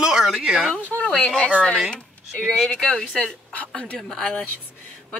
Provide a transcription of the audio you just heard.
A little early, yeah. It was 1:08. A little early. Are you ready to go? You said, oh, I'm doing my eyelashes. What?